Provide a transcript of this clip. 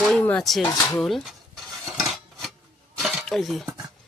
কই মাছের ঝোল। এই যে।